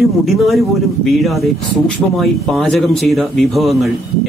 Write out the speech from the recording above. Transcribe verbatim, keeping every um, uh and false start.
മുടിനാര് പോലും വീഴാതെ സൂക്ഷ്മമായി പാചകം ചെയ്ത വിഭവങ്ങൾ.